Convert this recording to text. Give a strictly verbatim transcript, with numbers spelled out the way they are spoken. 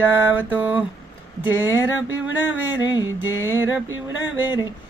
જાવ તો ઝેર પીવડાવે રે, ઝેર પીવડાવે રે.